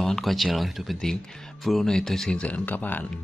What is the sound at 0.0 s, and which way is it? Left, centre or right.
Speech, centre.